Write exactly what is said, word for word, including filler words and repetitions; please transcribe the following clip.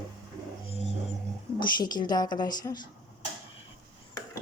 Bu şekilde arkadaşlar.